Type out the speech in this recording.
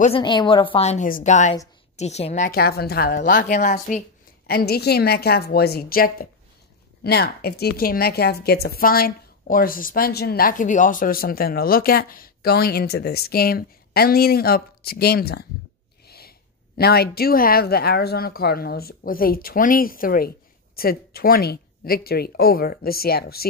Wasn't able to find his guys, DK Metcalf and Tyler Lockett last week, and DK Metcalf was ejected. Now, if DK Metcalf gets a fine or a suspension, that could be also something to look at going into this game and leading up to game time. Now, I do have the Arizona Cardinals with a 23-20 victory over the Seattle Seahawks.